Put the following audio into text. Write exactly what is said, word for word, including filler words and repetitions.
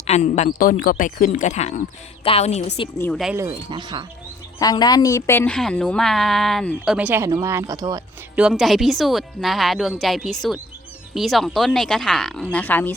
อันบางต้นก็ไปขึ้นกระถางเก้านิ้วสิบนิ้วได้เลยนะคะ ทางด้านนี้เป็นหนุมาน เออไม่ใช่หนุมานขอโทษ ดวงใจพิสุทธิ์นะคะ ดวงใจพิสุทธิ์มีสองต้นในกระถางนะคะมี